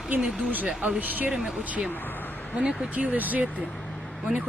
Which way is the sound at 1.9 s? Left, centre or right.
Left.